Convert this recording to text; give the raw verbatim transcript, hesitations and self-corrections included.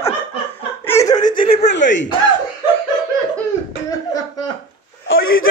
Are you doing it deliberately? Are you doing